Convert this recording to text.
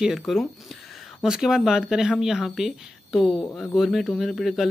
Share करूँ। उसके बाद बात करें हम यहाँ पे तो government women.